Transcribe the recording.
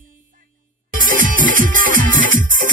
(no speech)